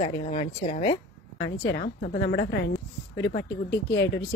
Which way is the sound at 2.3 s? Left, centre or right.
Left.